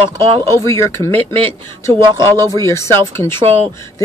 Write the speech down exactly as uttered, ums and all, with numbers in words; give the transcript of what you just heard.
Walk all over your commitment, to walk all over your self-control.